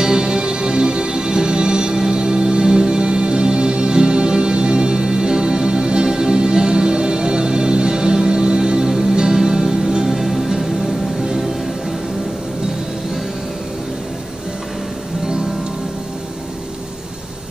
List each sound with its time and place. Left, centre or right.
0.0 s music: right
10.1 s music: centre